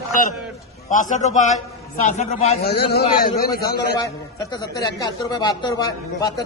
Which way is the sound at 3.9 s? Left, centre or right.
Centre.